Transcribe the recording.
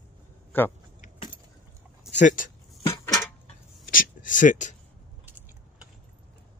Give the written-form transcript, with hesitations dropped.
Come. Sit. Sit.